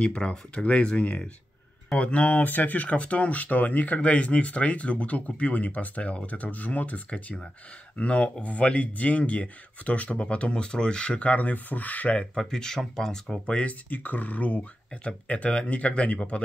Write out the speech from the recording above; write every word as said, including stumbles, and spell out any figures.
Не прав. Тогда извиняюсь. Вот, но вся фишка в том, что никогда из них строителю бутылку пива не поставил. Вот это вот жмот и скотина. Но ввалить деньги в то, чтобы потом устроить шикарный фуршет, попить шампанского, поесть икру, это, это никогда не попадает.